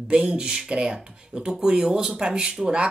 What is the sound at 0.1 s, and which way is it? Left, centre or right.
Speech, right.